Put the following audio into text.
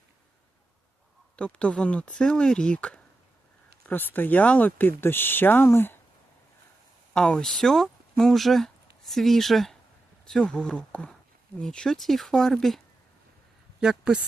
Тобто воно цілий рік простояло під дощами, а ось ми вже свіже цього року. Нічого цій фарбі, як писали.